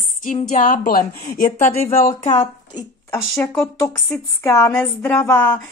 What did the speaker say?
S tím ďáblem. Je tady velká, až jako toxická, nezdravá.